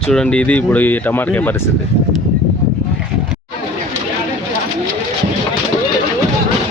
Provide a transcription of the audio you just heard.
చూడండి, ఇది ఇప్పుడు ఈ టమాటాకాయ పరిస్థితి.